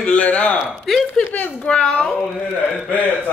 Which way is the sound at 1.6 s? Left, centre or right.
Left.